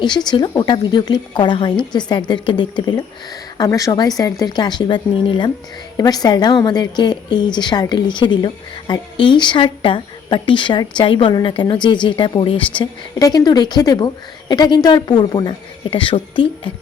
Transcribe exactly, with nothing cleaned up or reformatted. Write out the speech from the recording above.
এসেছিল, ওটা video clip করা হয়নি, যে স্যারদেরকে দেখতে পেল। আমরা সবাই স্যারদেরকে আশীর্বাদ নিয়ে নিলাম। এবার স্যাররাও আমাদেরকে এই যে শার্টে লিখে দিল। আর এই শার্টটা বা টি শার্ট যাই বলো না কেন, যে যেটা পরে এসছে, এটা কিন্তু রেখে দেবো, এটা কিন্তু আর পরবো না। এটা সত্যি।